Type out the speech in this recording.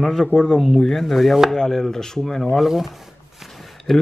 No recuerdo muy bien, debería volver a leer el resumen o algo. El